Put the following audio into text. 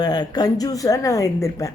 கஞ்சூஸாக நான் இருந்திருப்பேன்.